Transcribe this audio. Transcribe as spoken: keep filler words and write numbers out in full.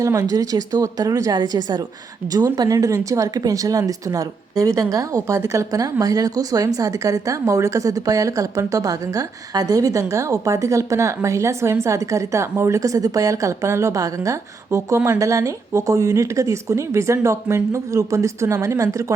మంజూరు చేస్తూ ఉత్తర్వులు జారీ చేశారు. జూన్ పన్నెండు నుంచి వారికి పెన్షన్లు అందిస్తున్నారు. అదేవిధంగా ఉపాధి కల్పన, మహిళలకు స్వయం సాధికారిత, మౌలిక సదుపాయాల కల్పనతో భాగంగా అదేవిధంగా ఉపాధి కల్పన, మహిళా స్వయం సాధికారిత, మౌలిక సదుపాయాల కల్పనలో భాగంగా ఒక్కో మండలాన్ని ఒక్కో యూనిట్గా తీసుకుని విజన్ డాక్యుమెంట్ను రూపొందిస్తున్నామని మంత్రి.